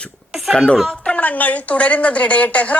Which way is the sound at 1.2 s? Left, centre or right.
Left.